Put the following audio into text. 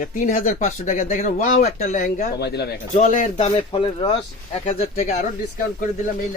3500 টাকা। দেখেন ওয়াও একটা লেহেঙ্গা, কমাই দিলাম 1000। জলের দামে ফলের রস, 1000 টাকা আরো ডিসকাউন্ট করে দিলাম এই।